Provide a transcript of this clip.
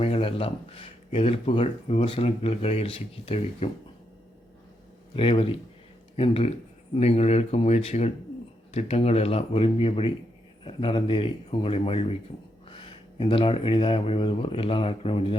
எல்லாம் எதிர்ப்புகள், விமர்சனங்களுக்கிடையில் சிக்கி தவிக்கும். ரேவதி, இன்று நீங்கள் எடுக்கும் முயற்சிகள், திட்டங்கள் எல்லாம் விரும்பியபடி நடந்தேறி உங்களை மகிழ்விக்கும். இந்த நாள் இனிதாக அமைவது போல் எல்லா நாட்களும் இனிதாக.